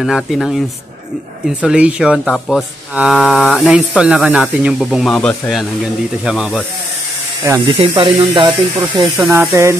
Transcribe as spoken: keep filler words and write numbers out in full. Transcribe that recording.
Natin ng ins- insulation, tapos uh, na-install na rin natin yung bubong mga boss. Ayan, hanggang dito siya mga boss. Ayan, the same pa rin yung dating proseso natin.